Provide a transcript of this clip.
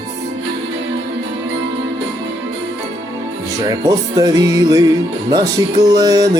Вже постаріли наші клени.